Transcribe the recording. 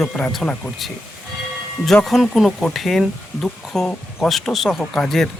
প্রার্থনা করছি। যখন কোনো কঠিন দুঃখ কষ্টসহ কাজের।